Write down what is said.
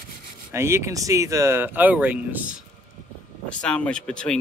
Now you can see the O-rings are sandwiched between